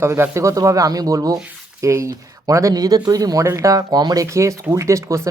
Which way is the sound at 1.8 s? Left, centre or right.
Right.